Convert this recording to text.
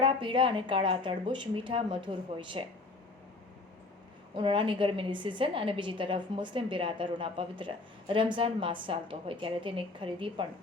પીળા અને કાળા તરબૂચ મીઠા મધુર હોય છે. ઉનાળાની ગરમીની સિઝન અને બીજી તરફ મુસ્લિમ બિરાદરોના પવિત્ર રમઝાન માસ ચાલતો હોય ત્યારે તેની ખરીદી પણ.